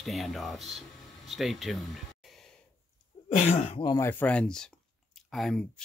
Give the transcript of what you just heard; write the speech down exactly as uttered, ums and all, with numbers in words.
Standoffs. Stay tuned. Well, my friends, I'm